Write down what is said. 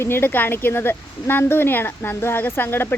പിന്നീട് കാണിക്കുന്നത് നന്ദുവിനെയാണ്. നന്ദു ആകെ സങ്കടപ്പെട്ട്.